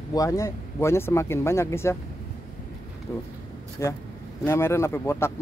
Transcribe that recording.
Buahnya semakin banyak guys ya. Tuh ya. Ini Meren sampai botak.